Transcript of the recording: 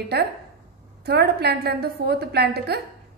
Third பிளான்ட்லேருந்து fourth பிளான்ட்டுக்கு.